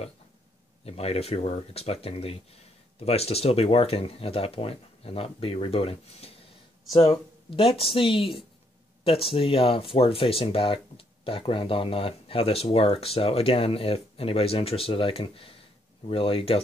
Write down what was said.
But it might if you were expecting the device to still be working at that point and not be rebooting. So that's the forward-facing background on how this works. So again, if anybody's interested, I can really go